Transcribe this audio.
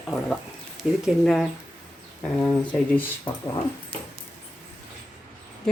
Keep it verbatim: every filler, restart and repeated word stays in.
அவ்வளோதான். இதுக்கு என்ன சைட் டிஷ் பார்க்கலாம்.